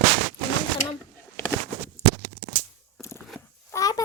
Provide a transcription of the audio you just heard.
Tamam. Bye bye.